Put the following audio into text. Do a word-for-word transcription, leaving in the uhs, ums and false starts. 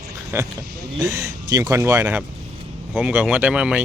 ทีมคอนวอยนะครับ ผมกับหัวแต่มาใหม่